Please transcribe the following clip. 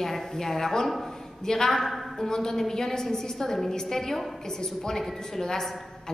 Y a Aragón llega un montón de millones, insisto, del Ministerio, que se supone que tú se lo das al